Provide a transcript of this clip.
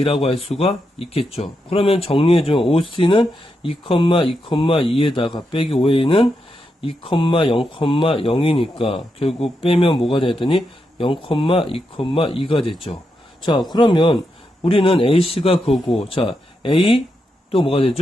A라고 할 수가 있겠죠. 그러면 정리해주면 OC는 2, 2, 2에다가 빼기 OA는 2, 0, 0이니까 결국 빼면 뭐가 되더니 0, 2, 2가 되죠. 자, 그러면 우리는 AC가 그거고, 자, A 또 뭐가 되죠?